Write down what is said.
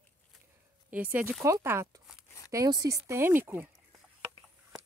Esse é de contato. Tem o sistêmico.